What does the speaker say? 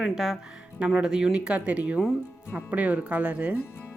நம்மளோடது யூனிக்காக தெரியும். அப்படி ஒரு கலரு.